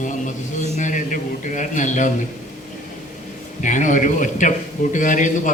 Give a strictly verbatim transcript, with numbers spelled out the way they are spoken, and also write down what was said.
മധുസൂദനൻ നായർ എന്റെ കൂട്ടുകാരനല്ല എന്ന്. ഞാൻ ഒരു ഒറ്റ കൂട്ടുകാരി എന്ന്.